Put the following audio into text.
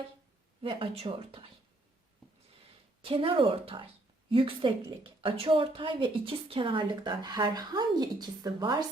Ve açıortay. Kenarortay, yükseklik, açıortay ve ikizkenarlıktan herhangi ikisi varsa.